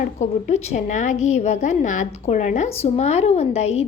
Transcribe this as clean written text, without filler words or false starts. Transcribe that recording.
ಮಾಡ್ಕೊಬಿಟ್ಟು ಚೆನ್ನಾಗಿ ಇವಾಗ ನಾದ್ಕೊಳ್ಳೋಣ. ಸುಮಾರು ಒಂದು 5.